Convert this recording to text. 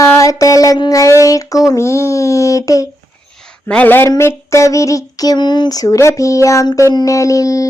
തലങ്ങൾക്കുമീതെ മലർമെത്ത വിരിക്കും സുരഭിയാം തെന്നലിൽ.